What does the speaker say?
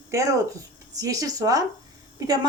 Dereotu, yeşil soğan, bir de.